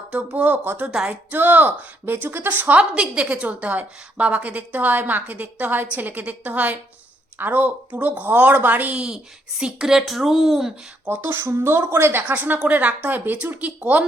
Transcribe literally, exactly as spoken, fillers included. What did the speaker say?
কর্তব্য, কত দায়িত্ব। বেচুকে তো সব দিক দেখে চলতে হয়, বাবাকে দেখতে হয়, মাকে দেখতে হয়, ছেলেকে দেখতে হয়, আরও পুরো ঘর বাড়ি, সিক্রেট রুম কত সুন্দর করে দেখাশোনা করে রাখতে হয়। বেচুর কি কম।